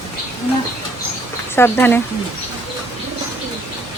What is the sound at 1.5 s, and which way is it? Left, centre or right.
Speech, centre.